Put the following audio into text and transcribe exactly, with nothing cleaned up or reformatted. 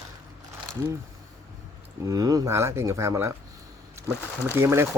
อืม อืมมาละกลิ่นกาแฟมาแล้ว เมื่อเมื่อกี้ไม่ได้